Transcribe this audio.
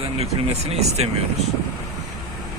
Dökülmesini istemiyoruz.